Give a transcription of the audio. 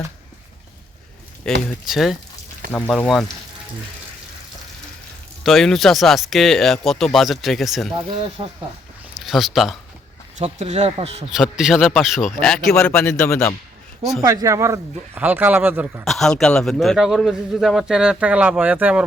এই হচ্ছে নাম্বার 1। তো ইউনু চাচা, আজকে কত বাজেট রেখেছেন? বাজারে সস্তা। সস্তা। 36,500। 36,500, একেবারে পানির দামে দাম। কম পাইছি, আমার হালকা লাভের দরকার। হালকা লাভের দরকার। 9টা করে বেশি যদি আমার 4,000 টাকা লাভ হয়, এতে আমার।